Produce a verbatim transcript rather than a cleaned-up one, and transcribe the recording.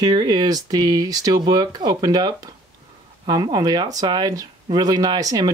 Here is the steelbook opened up um, on the outside. Really nice image.